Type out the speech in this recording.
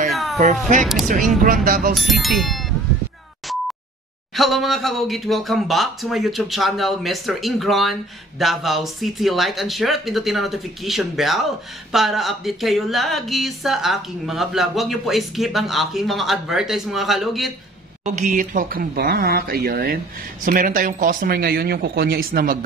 Perfect, Mr. Ingrown, Davao City. Hello mga kalugit! Welcome back to my YouTube channel, Mr. Ingrown, Davao City. Like and share at pindutin ang notification bell para update kayo lagi sa aking mga vlog. Huwag niyo po skip ang aking mga advertise, mga kalugit. Kalugit, welcome back. Ayan. So meron tayong customer ngayon, yung kuko niya is na mag